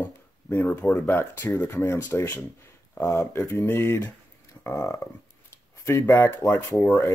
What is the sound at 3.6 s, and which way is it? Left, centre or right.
Speech, left.